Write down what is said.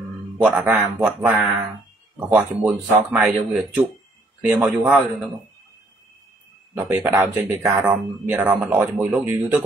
វត្តអារាមវត្តវាកុហកជាមួយសងខ្មែរយើងវាជក់គ្នាមកយូរហើយរឿងហ្នឹងដល់ពេលផ្ដើមចេញពីការអារម្មណ៍មានអារម្មណ៍មិនល្អជាមួយលោកយូរយូរទៅ។